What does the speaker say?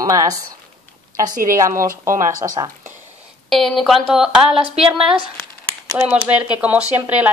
Más así, digamos, o más asá. En cuanto a las piernas, podemos ver que como siempre la